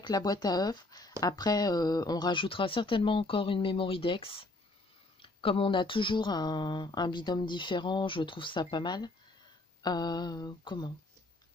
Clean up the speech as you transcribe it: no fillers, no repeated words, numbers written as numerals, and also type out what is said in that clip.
La boîte à œufs. Après, on rajoutera certainement encore une Memorydex. Comme on a toujours un binôme différent, je trouve ça pas mal. Comment?